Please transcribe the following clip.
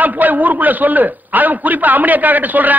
போய் ஊருக்குள்ள சொல்லு. அதுவும் குறிப்பா அம்மனி அக்கா கிட்ட சொல்றேன்.